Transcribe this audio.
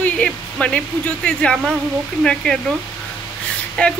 মানে পুজোতে জামা হোক না কেন, এখন।